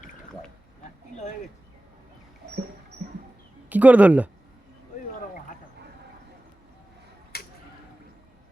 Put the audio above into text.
কি করে ধরলো?